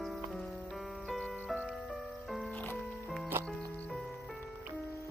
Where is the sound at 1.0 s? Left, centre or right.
Centre.